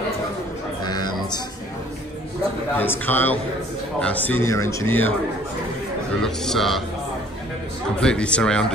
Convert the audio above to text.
And here's Kyle, our senior engineer, who looks completely surrounded.